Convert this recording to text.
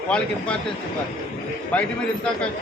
వాళ్ళకి ఇంపార్టెన్స్ ఇవ్వాలి. బయట మీరు ఇందాక.